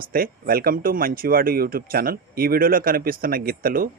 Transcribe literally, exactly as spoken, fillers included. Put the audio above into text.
నమస్తే, welcome to మంచివాడు YouTube channel. ఈ వీడియోలో కనిపిస్తున్న గిత్తలు.